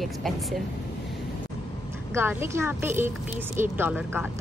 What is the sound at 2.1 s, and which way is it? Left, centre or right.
A woman's voice, centre.